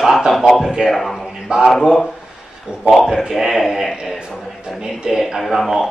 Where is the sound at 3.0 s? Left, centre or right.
Centre.